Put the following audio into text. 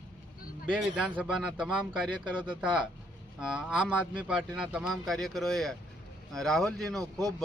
બે વિધાનસભાના તમામ કાર્યકરો તથા આમ આદમી પાર્ટીના તમામ કાર્યકરોએ રાહુલજીનું ખૂબ.